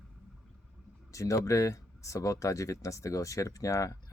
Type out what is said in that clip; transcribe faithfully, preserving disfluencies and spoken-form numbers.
Dzień dobry, sobota dziewiętnastego sierpnia.